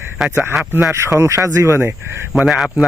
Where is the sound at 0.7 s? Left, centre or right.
Right.